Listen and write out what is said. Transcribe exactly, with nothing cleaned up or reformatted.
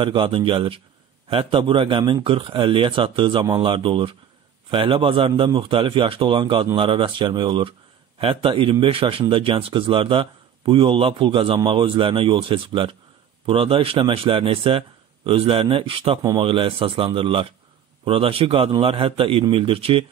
Qadın gəlir. Hətta bu rəqəmin qırx əlliyə çatdığı zamanlarda olur. Fəhlə bazarında müxtəlif yaşda olan qadınlara rast gəlmək olur. Hətta iyirmi beş yaşında gənc qızlar da bu yolla pul qazanmağı özlərinə yol seçiblər. Burada işləməklərini isə özlərinə iş tapmamaq ilə əsaslandırırlar. Buradakı qadınlar hətta iyirmi ildir ki,